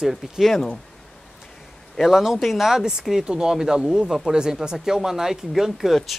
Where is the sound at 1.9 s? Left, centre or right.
Centre.